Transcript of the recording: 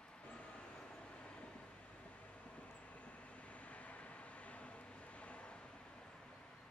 (no speech)